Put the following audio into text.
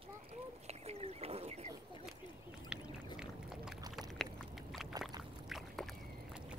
That one.